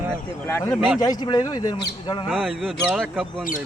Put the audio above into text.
ಅಂದ್ರೆ ಮೇನ್ ಜಾಸ್ತಿ ಬೆಳೆಯೋದು ಇದೆ ಜೋಳನ? ಹಾಂ, ಇದು ಜೋಳ, ಕಬ್ಬು ಒಂದು.